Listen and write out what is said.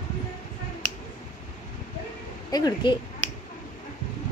ए गुडके.